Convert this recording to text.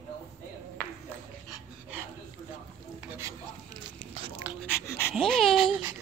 Hey.